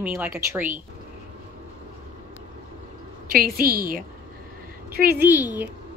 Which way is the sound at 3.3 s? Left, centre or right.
Right.